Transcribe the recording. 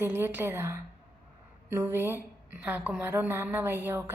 తెలియట్లేదా? నువ్వే నాకు మరో నాన్నవయ్యావు.